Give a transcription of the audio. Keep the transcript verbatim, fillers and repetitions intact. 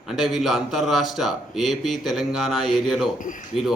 అంటే వీళ్ళు అంతర్రాష్ట్ర ఏపీ తెలంగాణ ఏరియాలో వీళ్ళు.